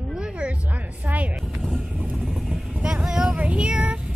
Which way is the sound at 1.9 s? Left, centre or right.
Centre.